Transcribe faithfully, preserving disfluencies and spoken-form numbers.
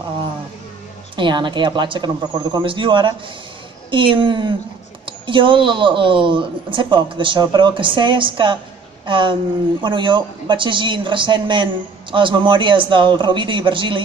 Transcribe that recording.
Uh, en aquella platja que no em recordo com es diu ara. I jo el, el, en sé poc d'això, però el que sé és que um, bueno, jo vaig llegir recentment les memòries del Rovira i Virgili.